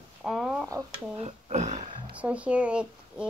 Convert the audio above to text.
Ah, okay. So here it